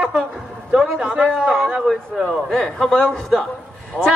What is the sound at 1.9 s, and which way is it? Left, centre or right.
Speech, centre.